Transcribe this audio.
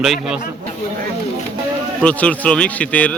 প্রচুর শ্রমিক শীতের।